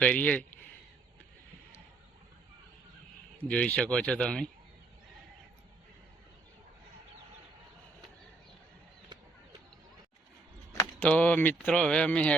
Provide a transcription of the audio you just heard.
કરીએ. જોઈ શકો છો તમે. તો મિત્રો, હવે અમે